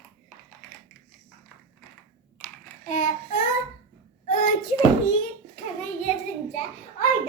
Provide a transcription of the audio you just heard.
Öykü ve Yiğit kanalı yazınca orada.